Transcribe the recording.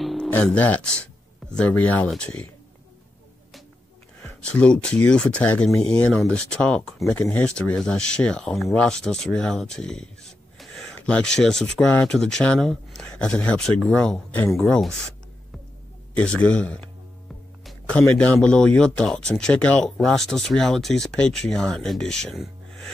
And that's the reality. Salute to you for tagging me in on this talk, making history as I share on Rastas Realities. Like, share, and subscribe to the channel as it helps it grow, and growth is good. Comment down below your thoughts and check out Rastas Realities Patreon edition.